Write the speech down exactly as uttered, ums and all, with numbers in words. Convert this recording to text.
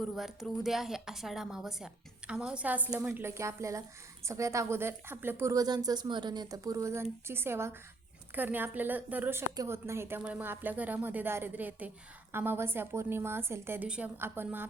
गुरुवार. तर उद्या आहे आषाढ अमावस्या. अमावस्या असलं म्हटलं की आपल्याला सगळ्यात अगोदर आपल्या पूर्वजांचं स्मरण येतं. पूर्वजांची सेवा करणे आपल्याला दररोज शक्य होत नाही, त्यामुळे मग आपल्या घरामध्ये दारिद्र्य येते. अमावस्या पौर्णिमा असेल त्या दिवशी आपण मग.